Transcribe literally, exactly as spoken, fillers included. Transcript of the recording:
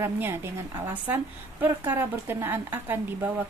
Dengan alasan perkara berkenaan akan dibawa.